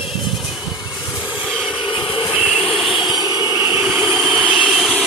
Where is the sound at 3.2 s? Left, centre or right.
Right.